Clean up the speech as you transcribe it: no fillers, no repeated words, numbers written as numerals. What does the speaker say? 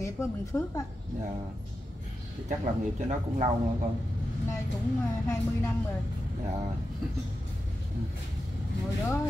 Nghiệp ở Bình Phước á. Dạ. Thì chắc làm nghiệp cho nó cũng lâu rồi con. Nay cũng 20 năm rồi. Dạ. Hồi đó.